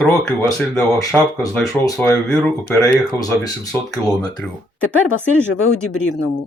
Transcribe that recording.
Років Василь Довгошапка знайшов свою віру і переїхав за 800 кілометрів. Тепер Василь живе у Дібрівному.